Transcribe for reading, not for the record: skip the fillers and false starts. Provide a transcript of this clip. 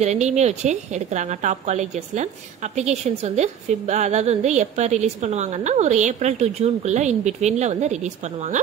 ரெண்டையுமே வச்சு எடுக்கிறாங்க டாப் காலேஜஸில். அப்ளிகேஷன்ஸ் வந்து அதாவது வந்து எப்போ ரிலீஸ் பண்ணுவாங்கன்னா ஒரு ஏப்ரல் டு ஜூனுக்குள்ளே இன் பிட்வீனில் வந்து ரிலீஸ் பண்ணுவாங்க.